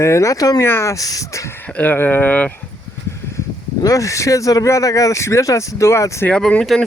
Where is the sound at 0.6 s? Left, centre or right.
Left.